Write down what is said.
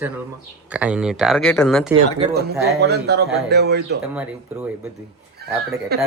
ચેનલમાં? કાંઈ નહીં, ટાર્ગેટ જ નથી. પૂરો Target તો મૂકવો પડે ને, તારો birthday હોય તો. તમારી ઉપર હોય બધું, આપણે કઈ.